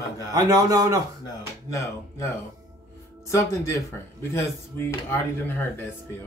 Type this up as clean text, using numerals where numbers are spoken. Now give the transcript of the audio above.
My God. I know, no. No. Something different because we already done heard that spiel.